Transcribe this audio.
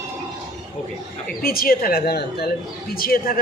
ওকে। পিছিয়ে থাকা, দাঁড়ান, তাহলে পিছিয়ে থাকা।